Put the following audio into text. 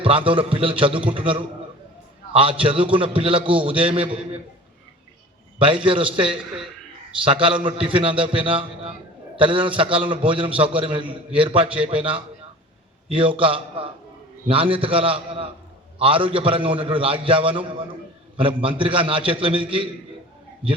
ప్రాంతంలో పిల్లలు చదువుకుంటున్నారు. ఆ చదువుకున్న పిల్లలకు ఉదయమే బయలుదేరి వస్తే సకాలంలో టిఫిన్ అందకపోయినా, తల్లిదండ్రులు సకాలంలో భోజనం సౌకర్యం ఏర్పాటు చేయకపోయినా, ఈ యొక్క నాణ్యత గల ఆరోగ్యపరంగా ఉన్నటువంటి రాగి జావాను మన మంత్రిగా నా చేతుల మీదకి.